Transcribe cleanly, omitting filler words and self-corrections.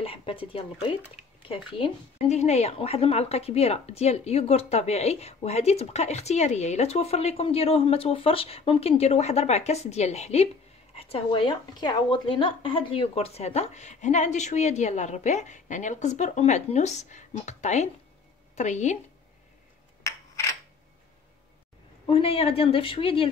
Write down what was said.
الحبات ديال البيض كافيين. عندي هنايا واحد المعلقة كبيرة ديال يوغورت طبيعي، وهذه تبقى اختيارية، الا توفر لكم ديروه، ما توفرش ممكن ديروا واحد 4 كاس ديال الحليب حتى هويا كيعوض لينا هاد اليوغورت هذا. هنا عندي شوية ديال الربيع، يعني القزبر ومعدنوس مقطعين طريين. وهنايا غادي نضيف شوية ديال.